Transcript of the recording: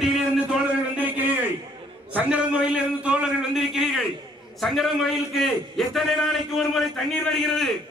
இருந்து தோழர்கள் வந்திருக்கிறீர்கள், சங்கரன்கோயிலிருந்து தோழர்கள் வந்திருக்கிறீர்கள். சங்கரன்கோயிலுக்கு எத்தனை நாளைக்கு ஒரு முறை தண்ணீர் வருகிறது?